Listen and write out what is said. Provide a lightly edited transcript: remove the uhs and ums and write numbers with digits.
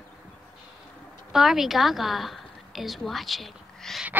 Barbie Gaga is watching.